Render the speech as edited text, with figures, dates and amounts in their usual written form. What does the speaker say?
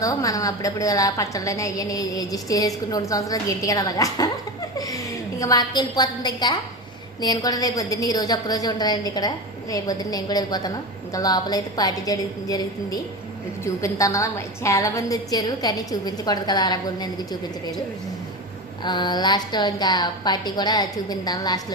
మనం అప్పుడప్పుడు అలా పచ్చళ్ళని అయ్యని అడ్జస్ట్ చేసుకుని 2 సంవత్సరాలు గట్టిగా అలాగా. ఇంకా మా అక్క వెళ్ళిపోతుంది. ఇంకా నేను కూడా రేపు పొద్దున్న, ఈ రోజు ఒక్కరోజు ఉంటానండి ఇక్కడ. రేపు పొద్దున్న నేను కూడా వెళ్ళిపోతాను. ఇంకా లోపల అయితే పార్టీ జరుగుతుంది. మీకు చూపిస్తాను. చాలా మంది వచ్చారు కానీ చూపించకూడదు కదా అరబుల్ని, ఎందుకు చూపించలేదు. లాస్ట్ ఇంకా పార్టీ కూడా చూపిస్తాను లాస్ట్లో.